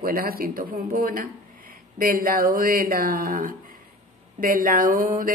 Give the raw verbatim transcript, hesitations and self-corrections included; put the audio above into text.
Escuela Jacinto Fombona, del lado de la, del lado de